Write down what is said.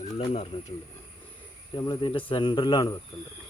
എല്ലാം നിറഞ്ഞിട്ടുണ്ട്. നമ്മളിതിന്റെ സെൻറ്ററിലാണ് വെക്കേണ്ടത്.